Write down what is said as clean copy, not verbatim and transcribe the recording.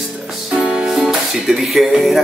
Si te dijera.